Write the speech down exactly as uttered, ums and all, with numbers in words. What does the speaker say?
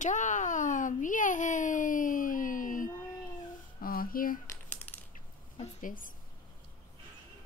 Job! Yay! Oh, here. What's this?